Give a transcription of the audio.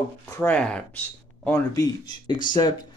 Crabs on the beach, except